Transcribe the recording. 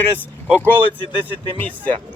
Через околиці Десятимістя.